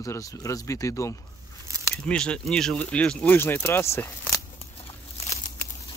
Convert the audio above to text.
Разбитый дом. Чуть ниже лыжной трассы.